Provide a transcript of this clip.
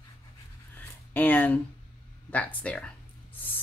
And that's there.